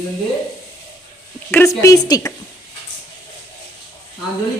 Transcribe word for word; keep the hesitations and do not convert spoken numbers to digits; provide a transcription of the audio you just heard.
வந்து crispy stick. நான் சொல்லி.